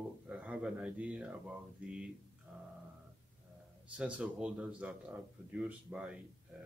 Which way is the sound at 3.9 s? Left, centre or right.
Centre.